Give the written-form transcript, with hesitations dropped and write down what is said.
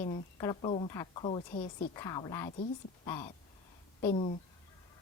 กระโปรงถักโครเชต์สีขาวลายที่ 28 เป็น